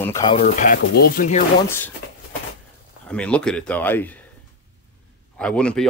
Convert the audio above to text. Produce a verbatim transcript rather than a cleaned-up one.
Encounter a pack of wolves in here once. I mean, look at it, though. I, I wouldn't be